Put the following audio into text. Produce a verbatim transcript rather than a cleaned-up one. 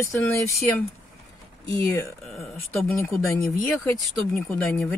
Всем. И чтобы никуда не въехать, чтобы никуда не